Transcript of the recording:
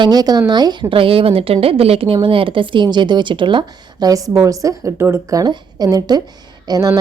തേങ്ങയൊക്കെ നന്നായി ഡ്രൈ ആയി വന്നിട്ടുണ്ട്. ഇതിലേക്ക് നമ്മൾ നേരത്തെ സ്റ്റീം ചെയ്ത് വെച്ചിട്ടുള്ള റൈസ് ബോൾസ് ഇട്ട് കൊടുക്കുകയാണ്. എന്നിട്ട് നന്നായി.